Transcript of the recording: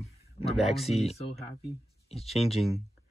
The back seat. So happy. He's changing.